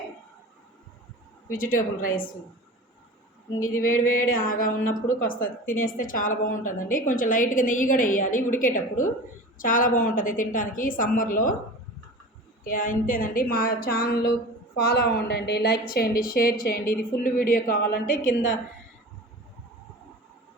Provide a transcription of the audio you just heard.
Vegetable rice ఇది వేడి వేడిగా ఉన్నప్పుడు కాస్త తినేస్తే చాలా బాగుంటుందండి. కొంచెం లైట్గా నెయ్యి కూడా వేయాలి ఉడికేటప్పుడు, చాలా బాగుంటుంది తినడానికి సమ్మర్లో. ఇంతేనండి. మా ఛానల్ ఫాలో అవ్వండి, లైక్ చేయండి, షేర్ చేయండి. ఇది ఫుల్ వీడియో కావాలంటే కింద.